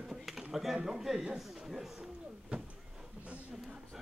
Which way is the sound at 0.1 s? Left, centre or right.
Centre.